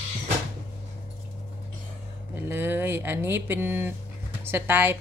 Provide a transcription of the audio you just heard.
ไปเลย อันนี้เป็นสไตล์